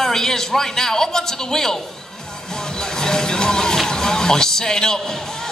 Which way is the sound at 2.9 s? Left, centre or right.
Centre.